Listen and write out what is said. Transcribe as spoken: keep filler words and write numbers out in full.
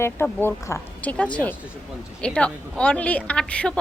একটা বোরখা, ঠিক আছে? এটা অনলি আটশো।